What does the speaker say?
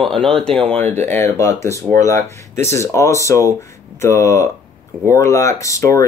Another thing I wanted to add about this Warlock, this is also the Warlock storage.